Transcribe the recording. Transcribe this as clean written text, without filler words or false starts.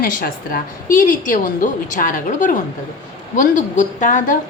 ಶಾಸ್ತ್ರ, ಈ ರೀತಿಯ ಒಂದು ವಿಚಾರಗಳು ಬರುವಂಥದ್ದು. ಒಂದು ಗೊತ್ತಾದ.